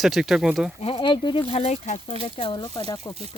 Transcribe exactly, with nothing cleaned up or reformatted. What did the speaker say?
আচ্ছা, ঠিকঠাক মতো। হ্যাঁ, এই দুটি ভালোই খাচ্ছে, যে কেবল কটা কপি।